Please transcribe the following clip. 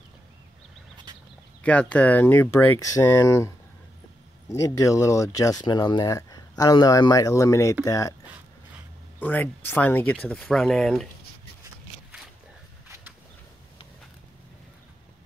Got the new brakes in. Need to do a little adjustment on that. I don't know, I might eliminate that when I finally get to the front end.